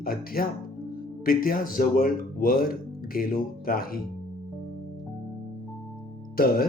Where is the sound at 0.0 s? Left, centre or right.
Left.